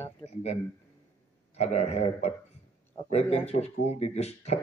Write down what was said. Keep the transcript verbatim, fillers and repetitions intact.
And then cut our hair. But residential school, they just cut.